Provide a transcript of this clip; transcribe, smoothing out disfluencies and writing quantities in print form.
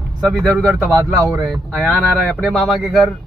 सब इधर उधर तबादला हो रहे हैं। अयान आ रहा है अपने मामा के घर।